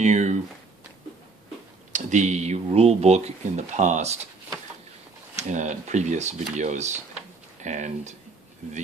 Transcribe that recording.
You the rule book in the past, in previous videos, and the